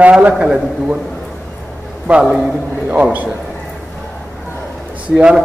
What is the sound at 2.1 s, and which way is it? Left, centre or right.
A man's voice, right.